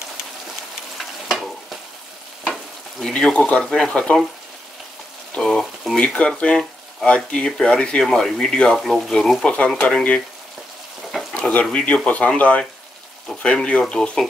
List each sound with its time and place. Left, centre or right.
0.9 s stir: centre
2.4 s frying: centre
3.7 s speech: centre
5.3 s speech: centre
5.9 s speech: centre
9.5 s speech: centre
11.3 s speech: centre